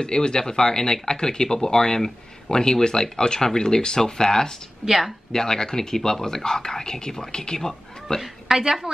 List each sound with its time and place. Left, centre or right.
0.0 s speech: left
4.8 s speech: centre
5.3 s speech: centre
8.5 s a woman's voice: centre
8.9 s a woman's voice: right